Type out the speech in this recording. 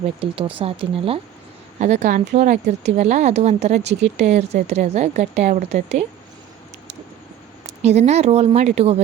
ಇಲ್ಲಿ ತೋರ್ಸಾತೀನಲ್ಲ, ಅದು ಕಾರ್ನ್ಫ್ಲೋರ್ ಹಾಕಿರ್ತೀವಲ್ಲ, ಅದು ಒಂಥರ ಜಿಗಿಟೆ ಇರ್ತೈತೆ ರೀ, ಅದು ಗಟ್ಟಿ ಆಗ್ಬಿಡ್ತೈತಿ. ಇದನ್ನು ರೋಲ್ ಮಾಡಿ ಇಟ್ಕೋಬೇಕು.